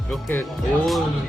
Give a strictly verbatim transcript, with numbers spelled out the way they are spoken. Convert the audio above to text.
이렇게 좋은.